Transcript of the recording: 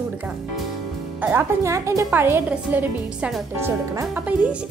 കൊടുക്കണം. അപ്പം ഞാൻ എന്റെ പഴയ ഡ്രസ്സിലൊരു ബീഡ്സാണ് ഒട്ടിച്ച് കൊടുക്കണം. അപ്പോൾ ഇത്.